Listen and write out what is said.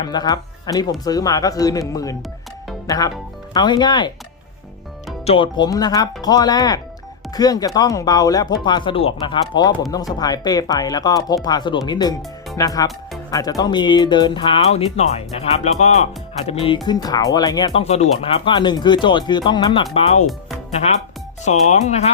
นะครับ อันนี้ผมซื้อมาก็คือ 10,000นะครับ เอาง่ายๆ โจทย์ผมนะครับ ข้อแรกเครื่องจะต้องเบาและพกพาสะดวกนะครับ เพราะว่าผมต้องสะพายเป้ไปแล้วก็พกพาสะดวกนิดนึงนะครับ อาจจะต้องมีเดินเท้านิดหน่อยนะครับ แล้วก็อาจจะมีขึ้นเขาอะไรเงี้ยต้องสะดวกนะครับ ก็อันหนึ่งคือโจทย์คือต้องน้ำหนักเบานะครับสองนะครับ